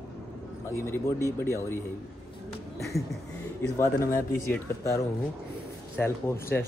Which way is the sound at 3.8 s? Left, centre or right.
Centre.